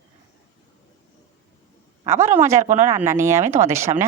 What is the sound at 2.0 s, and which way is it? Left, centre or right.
Speech, centre.